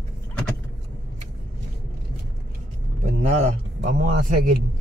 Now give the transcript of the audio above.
Pues nada, vamos a seguir.